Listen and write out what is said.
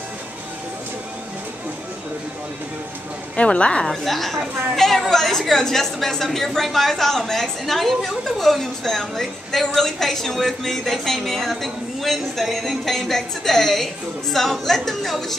And we're live. Hey everybody, it's your girl Just the Best up here, Frank Myers Automax, and I am here with the Williams family. They were really patient with me. They came in, I think, Wednesday and then came back today. So let them know what